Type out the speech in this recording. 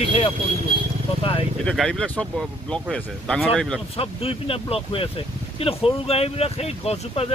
সেয়া পৰি গ'ল, টটা আহিছে। এতিয়া গাড়ীবিলাক চব ব্লক হৈ আছে, ডাঙৰ গাড়ীবিলাক। চব দুই পিনে ব্লক হৈ আছে, কিন্তু সৰু গাড়ীবিলাক সেই গছজোপা যে।